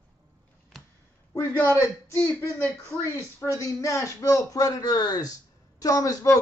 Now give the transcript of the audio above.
We've got a deep in the crease for the Nashville Predators, Thomas.